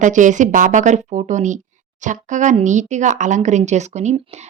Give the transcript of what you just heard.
చేసి బాబాగారి ఫోటోని చక్కగా నీట్గా అలంకరించేసుకుని.